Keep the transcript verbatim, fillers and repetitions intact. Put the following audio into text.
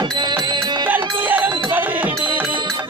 என் துயரம் கண்டு.